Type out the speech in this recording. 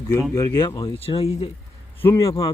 Gölge yapma. İçine iyice zoom yap abi.